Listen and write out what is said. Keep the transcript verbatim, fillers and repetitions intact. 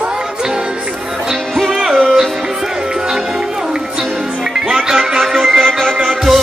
What da da da da da da.